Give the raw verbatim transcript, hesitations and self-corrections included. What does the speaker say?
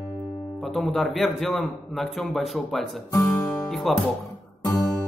Потом удар вверх делаем ногтем большого пальца. И хлопок.